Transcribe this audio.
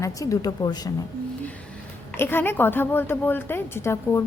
বানাচ্ছি দুটো পোর্শনে। এখানে কথা বলতে বলতে যেটা করব।